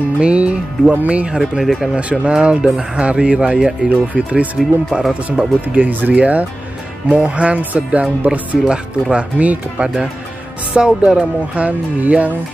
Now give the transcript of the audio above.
Mei, 2 Mei Hari Pendidikan Nasional dan Hari Raya Idul Fitri 1443 Hijriah, Mohan sedang bersilaturahmi kepada saudara Mohan yang